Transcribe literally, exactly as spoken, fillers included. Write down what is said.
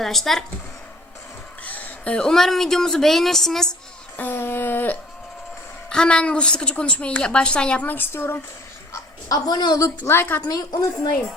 Arkadaşlar. Ee, Umarım videomuzu beğenirsiniz. Ee, hemen bu sıkıcı konuşmayı baştan yapmak istiyorum. Abone olup like atmayı unutmayın.